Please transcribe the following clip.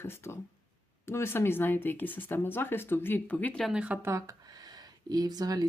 Ну, ви самі знаєте, які системи захисту від повітряних атак і взагалі.